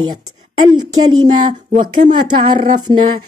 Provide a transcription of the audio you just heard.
الكلمة، وكما تعرفنا.